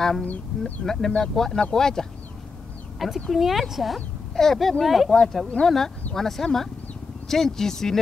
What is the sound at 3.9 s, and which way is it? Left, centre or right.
Speech, centre.